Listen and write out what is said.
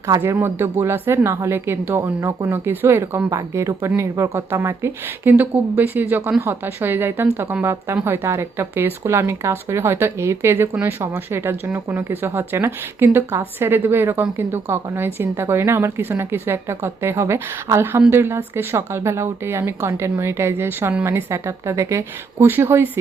কাজের মধ্যে ভুল আছে, না হলে কিন্তু অন্য কোনো কিছু, এরকম ভাগ্যের উপর নির্ভর করতাম আর কি। কিন্তু খুব বেশি যখন হতাশ হয়ে যাইতাম তখন ভাবতাম হয়তো আরেকটা পেজ খুলে আমি কাজ করি, হয়তো এই পেজে কোনো সমস্যা, এটার জন্য কোনো কিছু হচ্ছে না, কিন্তু কাজ ছেড়ে দেবো এরকম কিন্তু কখনোই চিন্তা করি না। আমার কিছু না কিছু একটা করতেই হবে। আলহামদুলিল্লাহ, আজকে সকালবেলা উঠেই আমি কন্টেন্ট মনিটাইজেশন মানে সেট আপটা দেখে খুশি হয়েছি।